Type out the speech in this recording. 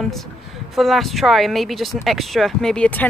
For the last try, and maybe just an extra, maybe a 10.